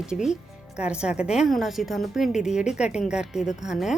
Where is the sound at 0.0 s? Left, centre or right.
Centre.